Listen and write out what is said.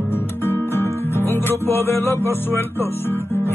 Un grupo de locos sueltos.